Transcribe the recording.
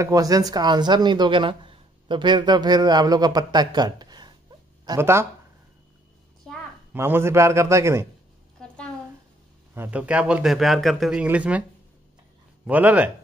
Questions का answer नहीं दोगे ना तो फिर आप लोग का पत्ता कट। बता, क्या मामू से प्यार करता है कि नहीं? करता हूँ। हाँ, तो क्या बोलते हैं प्यार करते हुए इंग्लिश में? बोलो रे।